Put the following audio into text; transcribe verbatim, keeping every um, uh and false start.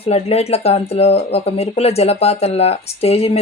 Flood లైట్ల కాంతిలో ఒక మెరుపుల జలపాతంలా స్టేజి.